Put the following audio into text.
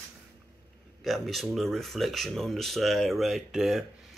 Got me some little reflection on the side right there.